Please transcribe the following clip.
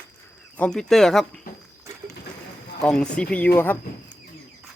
คอมพิวเตอร์ครับ กล่อง CPU ครับ